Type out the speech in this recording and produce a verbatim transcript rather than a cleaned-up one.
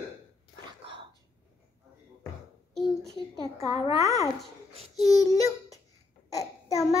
Into the garage. He looked at the.